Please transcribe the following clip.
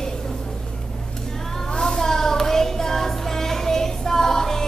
Now the waiter stands next door.